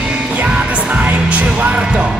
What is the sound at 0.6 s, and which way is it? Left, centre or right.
Speech, right.